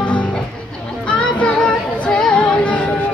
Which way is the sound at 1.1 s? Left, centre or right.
Left.